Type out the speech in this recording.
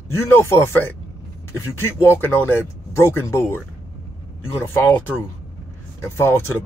You know for a fact, if you keep walking on that broken board, you're going to fall through and fall to the